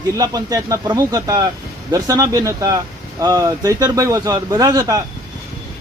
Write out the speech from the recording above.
જિલ્લા પંચાયતના પ્રમુખ હતા, દર્શનાબેન હતા, ચૈતરભાઈ વસાવા, બધા જ હતા.